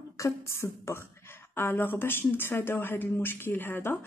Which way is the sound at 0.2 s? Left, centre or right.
Left.